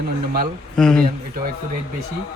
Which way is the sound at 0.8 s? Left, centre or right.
Centre.